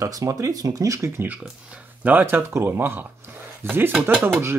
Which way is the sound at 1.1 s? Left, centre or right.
Right.